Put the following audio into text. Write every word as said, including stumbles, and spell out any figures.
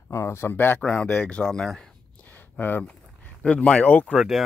Uh, some background eggs on there. Uh, this is my okra down.